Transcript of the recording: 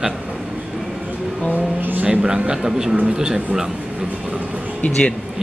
Oh. Saya berangkat, tapi sebelum itu saya pulang dulu ke orang tua. Izin?